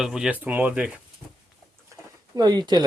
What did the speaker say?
Do 20 młodych. No i tyle.